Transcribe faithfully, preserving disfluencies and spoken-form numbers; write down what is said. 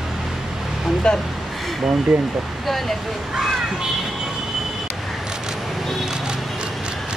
Hunter. Bounty Hunter. Girl है, girl.